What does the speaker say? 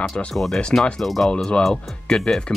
After I scored this. Nice little goal as well. Good bit of